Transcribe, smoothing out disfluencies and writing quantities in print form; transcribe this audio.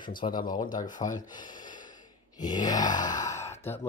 Schon zwei, dreimal runtergefallen. Ja, das